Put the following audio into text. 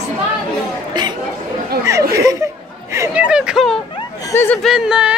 You got caught. There's a bin there.